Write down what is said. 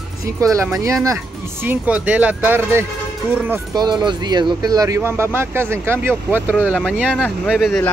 5 de la mañana y 5 de la tarde, turnos todos los días. Lo que es la Riobamba Macas, en cambio, 4 de la mañana, 9 de la